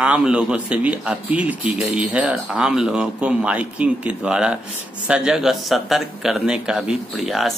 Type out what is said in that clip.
आम लोगों से भी अपील की गई है और आम लोगों को माइकिंग के द्वारा सजग और सतर्क करने का भी प्रयास।